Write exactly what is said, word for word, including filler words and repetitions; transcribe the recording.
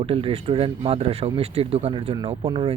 Hotel, restaurant, মাদ্রাসা ও মিষ্টির দোকানের জন্য পনেরো।